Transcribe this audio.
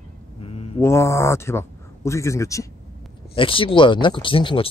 와, 대박. 어떻게 이렇게 생겼지? 엑시구아였나? 그 기생충같이.